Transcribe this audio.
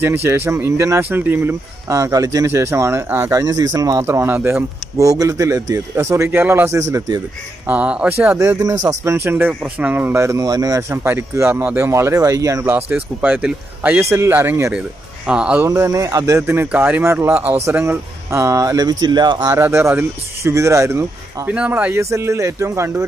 ശേഷം Indian national ടീമിലും കളിച്ചതിന് ശേഷമാണ് കഴിഞ്ഞ സീസണിൽ മാത്രമാണ് അദ്ദേഹം ഗോകുലത്തിൽ എത്തിയത്, സോറി കേരള ബ്ലാസ്റ്റേഴ്സിൽ എത്തിയത്. പക്ഷേ അദ്ദേഹത്തിന് സസ്പെൻഷന്റെ പ്രശ്നങ്ങളുണ്ടായിരുന്നു. അതിനുശേഷം പരിക്ക് കാരണം അദ്ദേഹം വളരെ വൈകിയാണ് ബ്ലാസ്റ്റേഴ്സ് കുപ്പായത്തിൽ ISL അരങ്ങേറിയത്. അതുകൊണ്ട് തന്നെ അദ്ദേഹത്തിന് കാര്യമായിട്ടുള്ള അവസരങ്ങൾ ലഭിച്ചില്ല. ആരാധകർ അതിൽ ക്ഷുഭിതരായിരുന്നു. പിന്നെ നമ്മൾ ISL ഏറ്റവും കണ്ടുവരുന്ന